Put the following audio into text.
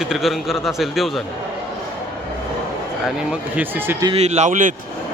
चित्रीकरण करत असेल देव जाणे. आणि मग हे CCTV लावलेत.